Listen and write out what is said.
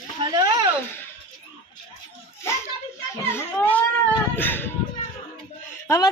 Hello.